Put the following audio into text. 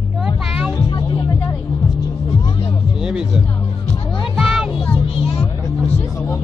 Tutaj. Nie widzę. Tutaj.